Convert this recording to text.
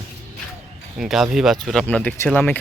গাভী বাছুর আমরা দেখছিলাম।